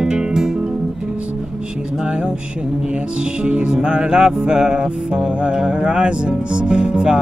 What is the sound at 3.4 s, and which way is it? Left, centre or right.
Music, right.